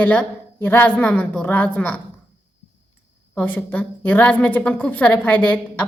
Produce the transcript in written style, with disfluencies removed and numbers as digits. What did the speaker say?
याला राजमा म्हणतो, राजमा पाहू शकता. हे राजम्याचे पण खूप सारे फायदे आहेत.